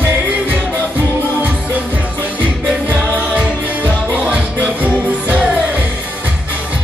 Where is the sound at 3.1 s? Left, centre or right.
Right.